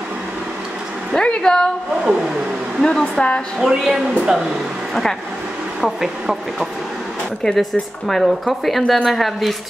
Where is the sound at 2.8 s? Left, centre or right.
Centre.